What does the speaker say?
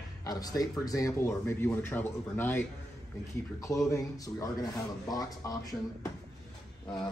out of state, for example, or maybe you want to travel overnight and keep your clothing. So we are going to have a box option.